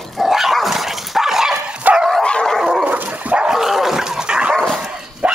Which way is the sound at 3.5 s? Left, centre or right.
Centre.